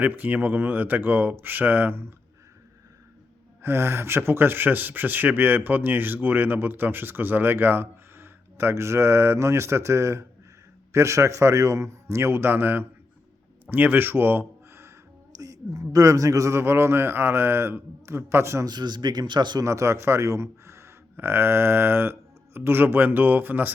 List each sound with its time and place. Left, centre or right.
0.0 s speech: right
3.6 s a man's voice: right
15.3 s speech: right
18.6 s speech: right
19.6 s speech: right